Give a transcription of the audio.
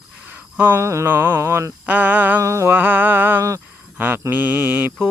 ห้องนอนอ้างว้าง หากมีผ